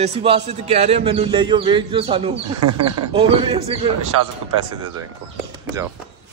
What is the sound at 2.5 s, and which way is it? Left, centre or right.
Speech, right.